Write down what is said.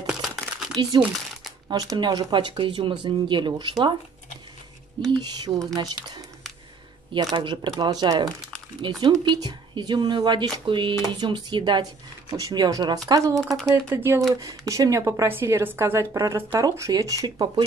Изюм. Потому что у меня уже пачка изюма за неделю ушла. И еще, значит, я также продолжаю изюм пить, изюмную водичку и изюм съедать. В общем, я уже рассказывала, как я это делаю. Еще меня попросили рассказать про расторопшу. Я чуть-чуть попозже.